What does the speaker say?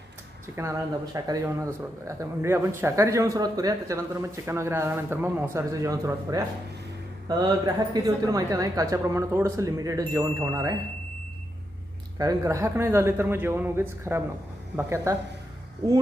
Chicken आल्यानंतर आपण शाकाहारी जेवणाला सुरुवात करूया. आता मंडळी, आपण शाकाहारी जेवण सुरुवात करूया, त्याच्यानंतर मग चिकन वगैरे आल्यानंतर मग मांसाहारीचं जेवण सुरुवात करूया. ग्राहक किती होतील माहिती नाही, कालच्याप्रमाणे थोडंसं लिमिटेड जेवण ठेवणार आहे, कारण ग्राहक नाही झाले तर मग जेवण उगीच खराब नको. बाकी आता ऊन.